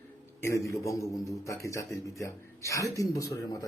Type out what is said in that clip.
এনে দিল বঙ্গবন্ধু তাকে জাতির পিতা। 3.5 বছরের মাথায়।